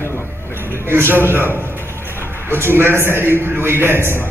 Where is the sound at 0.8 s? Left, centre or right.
Right.